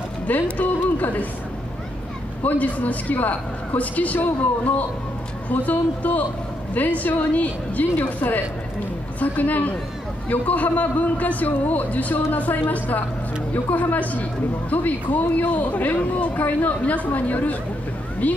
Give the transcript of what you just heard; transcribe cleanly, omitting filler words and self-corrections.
伝統文化です。本日の式は古式消防の保存と伝承に尽力され、昨年横浜文化賞を受賞なさいました横浜市飛工業連合会の皆様による見